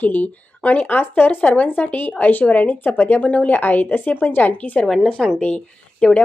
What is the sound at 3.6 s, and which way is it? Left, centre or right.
A woman's voice, left.